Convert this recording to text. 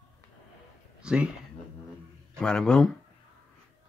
See? Bada boom.